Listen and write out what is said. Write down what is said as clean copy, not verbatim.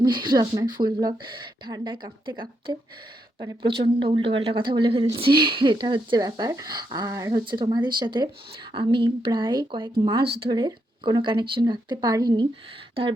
Mini blog নয়, ফুল blog. ঠান্ডায় কাঁপতে কাঁপতে মানে প্রচণ্ড উল্টোপাল্টা কথা বলে ফেলছি, এটা হচ্ছে ব্যাপার। আর হচ্ছে তোমাদের সাথে আমি প্রায় কয়েক মাস ধরে কোনো কানেকশন রাখতে পারিনি। তার।